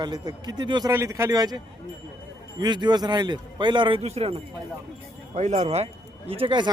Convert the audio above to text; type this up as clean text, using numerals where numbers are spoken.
आले तर किती दिवस राहिले ते खाली व्हायचे? 20 दिवस राहिले. पहिला रोय दुसऱ्या ना? पहिला रो आहे. हिचे काय?